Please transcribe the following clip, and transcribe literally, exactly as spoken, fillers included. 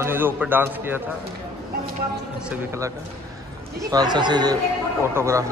जो ऊपर डांस किया था सभी कलाकार सर से ऑटोग्राफ।